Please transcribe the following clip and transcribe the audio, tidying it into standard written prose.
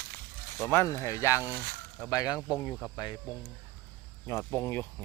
ประมาณให้ยางใบกำลังปงอยู่ครับใบปง ยอดปงอยู่